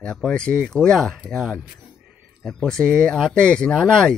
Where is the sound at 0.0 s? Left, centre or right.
Centre.